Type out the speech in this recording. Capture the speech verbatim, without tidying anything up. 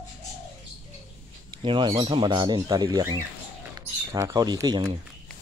นี่น้อยมันธรรมดาเด่นตาเรียกๆนี่ ขาเขาดีคือหยังนี่